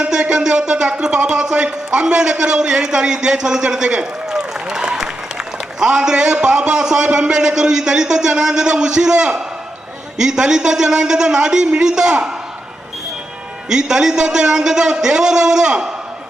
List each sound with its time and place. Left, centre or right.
0.0 s a sound: centre
1.0 s a man's voice: centre
13.7 s a man's voice: centre